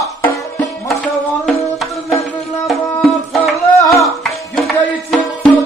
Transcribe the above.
Maşavanı bir menzile varsalar, gece için.